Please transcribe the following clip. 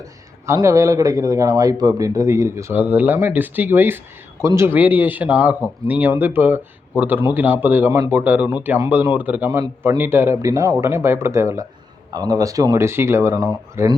அங்கே வேலை கிடைக்கிறதுக்கான வாய்ப்பு அப்படின்றது இருக்குது. ஸோ அது எல்லாமே டிஸ்ட்ரிக் வைஸ் கொஞ்சம் வேரியேஷன் ஆகும். நீங்கள் வந்து இப்போ ஒருத்தர் 140 கமெண்ட் போட்டார், 150ன்னு ஒருத்தர் கமெண்ட் பண்ணிட்டார் அப்படின்னா உடனே பயப்பட தேவையில்ல. அவங்க ஃபஸ்ட்டு உங்கள் டிஸ்ட்ரிக்டில் வரணும்.